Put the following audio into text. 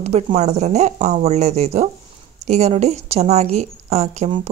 ಹುರಿದ್ಬಿಟ್ಟು ಮಾಡಿದ್ರೇ ಒಳ್ಳೆಯದು ಇದು. ಈಗ ನೋಡಿ, ಚೆನ್ನಾಗಿ ಕೆಂಪು.